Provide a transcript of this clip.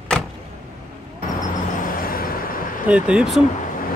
Toyota Ipsum.